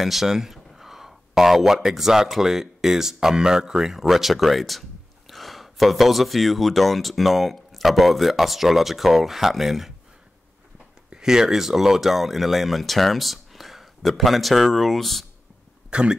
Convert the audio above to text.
Or what exactly is a Mercury retrograde? For those of you who don't know about the astrological happening, here is a lowdown in the layman terms. The planetary rules